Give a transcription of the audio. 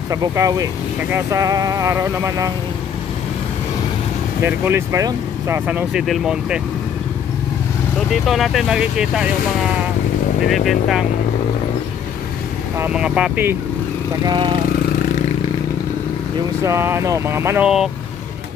Sa Bocaue. Saka sa araw naman ng Miyerkules ba yun? Sa San Jose del Monte. So dito natin makikita yung mga binibentang mga papi. Saka yung sa ano, mga manok.